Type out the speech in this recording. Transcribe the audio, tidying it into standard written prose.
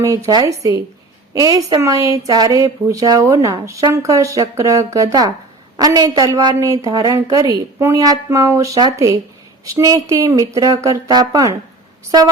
જાય છે. એ સમયે ચારે ભુજાઓના શંખ, ચક્ર, ગદા અને તલવારને ધારણ કરી પુણ્યાત્માઓ સાથે સ્નેહથી મિત્ર કરતા પણ.